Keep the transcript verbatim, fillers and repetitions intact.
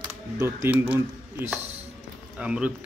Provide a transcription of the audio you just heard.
दो तीन बूंद इस अमरूद।